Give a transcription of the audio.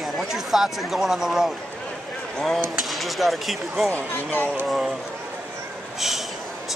What's your thoughts on going on the road? You just got to keep it going. You know,